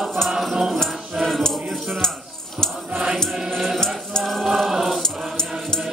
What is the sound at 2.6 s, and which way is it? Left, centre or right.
Choir, centre.